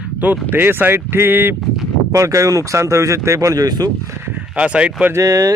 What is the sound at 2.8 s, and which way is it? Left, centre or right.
Speech, right.